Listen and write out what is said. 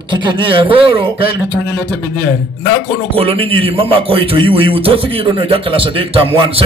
Kik inyier. Koro ka in gi chuny lit minyier. Nakono kolo ni nyiri mamako ich oyiwo iwu thothgi yudo ni oja klas 3 term 1.